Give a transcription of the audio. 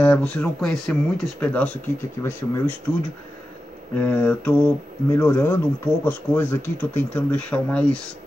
Vocês vão conhecer muito esse pedaço aqui, que aqui vai ser o meu estúdio. Eu tô melhorando um pouco as coisas aqui, tô tentando deixar o mais